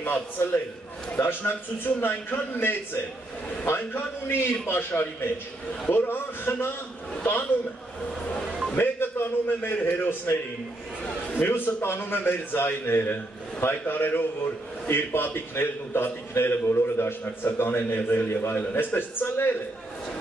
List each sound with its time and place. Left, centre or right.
0.0 s a man's voice: left
8.7 s a man's voice: left
11.3 s a man's voice: left
17.2 s a man's voice: left
18.6 s a man's voice: left